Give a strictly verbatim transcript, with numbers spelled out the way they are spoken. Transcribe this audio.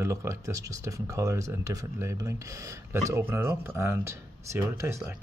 Look like this, just different colors and different labeling. Let's open it up and see what it tastes like.